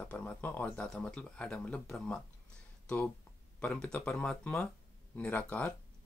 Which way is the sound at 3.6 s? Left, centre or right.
Centre.